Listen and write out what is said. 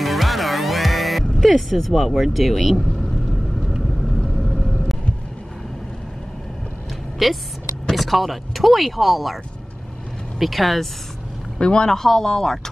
We're on our way. This is what we're doing. This is called a toy hauler because we want to haul all our